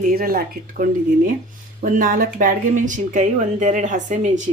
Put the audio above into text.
ನೀರಲ್ಲಿ ಹಾಕಿಟ್ಕೊಂಡಿದ್ದೀನಿ. ಒಂದು 4 ಬ್ಯಾಡಗಿ ಮೆಣಸಿನ್ಕಾಯಿ, ಒಂದೆರಡು ಹಸೆ ಮೆಣಸಿನ್ಕಾಯಿ.